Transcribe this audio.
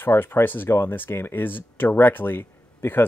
Far as prices go on this game is directly because